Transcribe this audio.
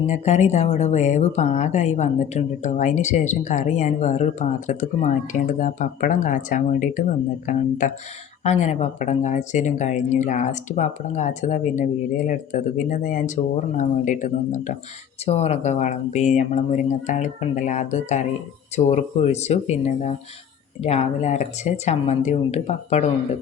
മുരിങ്ങക്കറി ഇതാ ഇവിടെ വേവ് പാകമായി വന്നിട്ടുണ്ട് കേട്ടോ. അതിന് ശേഷം കറി ഞാൻ വേറൊരു പാത്രത്തേക്ക് മാറ്റിയാണ്ട് ഇതാ പപ്പടം കാച്ചാൻ വേണ്ടിയിട്ട് നിന്നേക്കാണ് കേട്ടോ. അങ്ങനെ പപ്പടം കാച്ചലും കഴിഞ്ഞു. ലാസ്റ്റ് പപ്പടം കാച്ചതാണ് പിന്നെ വീഡിയോയിലെടുത്തത്. പിന്നെ അത് ഞാൻ ചോറുണ്ണാൻ വേണ്ടിയിട്ട് നിന്നിട്ടോ. ചോറൊക്കെ വിളമ്പി, നമ്മളെ മുരിങ്ങത്താളിപ്പുണ്ടല്ലോ അത് കറി ചോറുക്ക് ഒഴിച്ചു. പിന്നെ ഇതാ രാവിലെ അരച്ച ചമ്മന്തിയുണ്ട് പപ്പടമുണ്ട്.